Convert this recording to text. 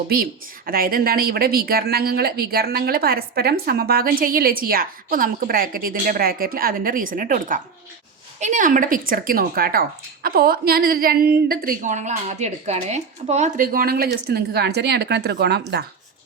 അതായത് എന്താണ് ഇവിടെ വികർണങ്ങൾ പരസ്പരം സമഭാഗം ചെയ്യല്ലേ ചെയ്യുക. അപ്പോൾ നമുക്ക് ഇതിന്റെ ബ്രാക്കറ്റിൽ അതിന്റെ റീസൺ ഇട്ട് കൊടുക്കാം. ഇനി നമ്മുടെ പിക്ചർക്ക് നോക്കാം കേട്ടോ. അപ്പോൾ ഞാനിതിൽ രണ്ട് ത്രികോണങ്ങൾ ആദ്യം എടുക്കുകയാണ്. അപ്പോൾ ആ ത്രികോണങ്ങൾ ജസ്റ്റ് നിങ്ങൾക്ക് കാണിച്ചു തരാം. ഞാൻ എടുക്കുന്ന ത്രികോണം ഇതാ.